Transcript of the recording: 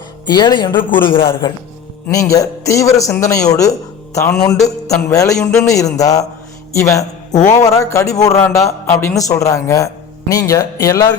ஏழை என்று கூறுகிறார்கள். நீங்கள் தீவிர சிந்தனையோடு தான் உண்டு தன் வேலையுண்டுன்னு இருந்தால் இவன் ஓவராக கடி போடுறான்டா அப்படின்னு சொல்கிறாங்க. நீங்கள் எல்லாருக்கும்.